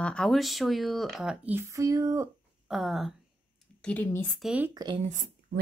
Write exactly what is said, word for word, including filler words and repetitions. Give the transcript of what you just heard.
Uh, I will show you uh, if you uh, did a mistake and